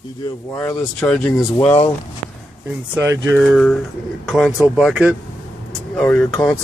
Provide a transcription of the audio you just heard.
You do have wireless charging as well inside your console bucket or your console.